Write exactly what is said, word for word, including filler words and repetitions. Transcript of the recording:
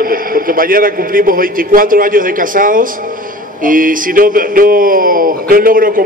Porque mañana cumplimos veinticuatro años de casados y si no, no, no logro.